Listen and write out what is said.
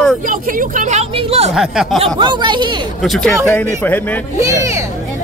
Yo, can you come help me? Look, your bro right here. But you campaigning for Headman? Yeah.